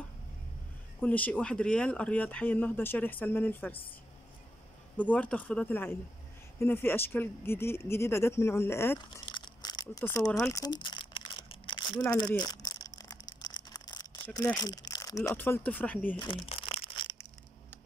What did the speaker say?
كل شيء 1 ريال. الرياض، حي النهضة، شارع سلمان الفارسي، بجوار تخفيضات العائلة. هنا في أشكال جديدة جت من العلاقات، قلت أصورها لكم. دول على ريال، شكلها حلو للأطفال تفرح بيها اهي.